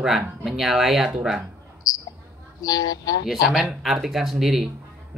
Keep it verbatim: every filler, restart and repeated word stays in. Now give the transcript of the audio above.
Menyalahi aturan. Hmm. Ya, sampean artikan sendiri.